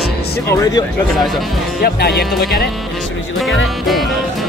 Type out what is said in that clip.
It already recognized. Yep, now you have to look at it, and as soon as you look at it, boom.